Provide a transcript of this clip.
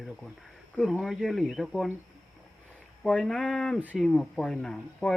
ตะกอน คือหอยเชอรี่ตะกอน ปล่อยน้ำ สี่มื้อปล่อยน้ำ ปล่อ